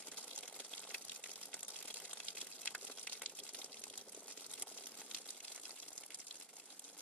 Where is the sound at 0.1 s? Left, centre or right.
Left.